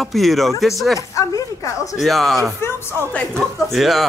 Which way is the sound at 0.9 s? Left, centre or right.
Left.